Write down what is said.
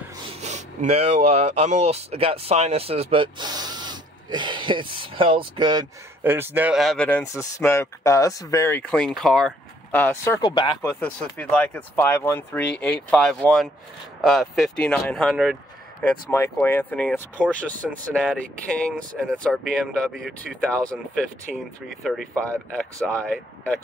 No, I'm a little, got sinuses, but it smells good. There's no evidence of smoke. It's a very clean car. Circle back with us if you'd like. It's 513-851-5900. It's Michael Anthony. It's Porsche Cincinnati Kings, and it's our BMW 2015 335xi.